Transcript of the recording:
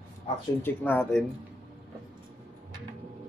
Action check natin.